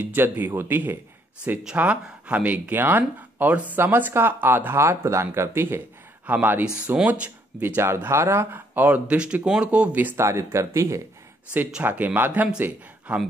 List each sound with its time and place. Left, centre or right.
0.0 s speech: right
7.6 s speech: right
10.1 s speech: right
11.8 s speech: right